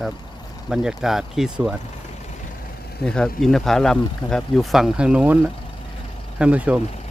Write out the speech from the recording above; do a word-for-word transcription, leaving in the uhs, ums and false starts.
ครับบรรยากาศที่สวน นี่ครับ อินทผลัมนะครับ อยู่ฝั่งทางโน้นนะ ท่านผู้ชม